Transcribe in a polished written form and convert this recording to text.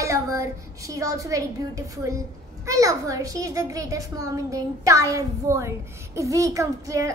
I love her. She's also very beautiful. I love her. She is the greatest mom in the entire world. If we compare